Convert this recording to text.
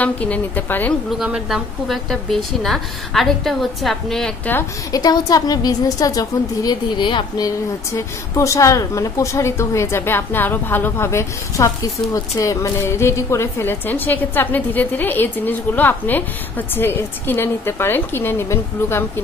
কিনে নিতে পারেন। গ্লুগামের দাম খুব একটা বেশি না। আরেকটা হচ্ছে আপনি এটা হচ্ছে আপনার বিজনেসটা যখন ধীরে ধীরে আপনার হচ্ছে প্রসারিত হয়ে যাবে, আপনি আরো ভালোভাবে সবকিছু হচ্ছে মানে রেডি করে ফেলেছেন, সেক্ষেত্রে আপনি ধীরে ধীরে এই জিনিসগুলো আপনি হচ্ছে কিনে নিতে পারেন, কিনে নেবেন, গ্লুগাম।